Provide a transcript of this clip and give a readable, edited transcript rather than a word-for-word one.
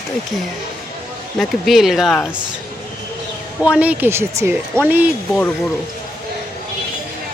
কি নাকি বেল গাছ অনেক এসেছে, অনেক বড় বড়।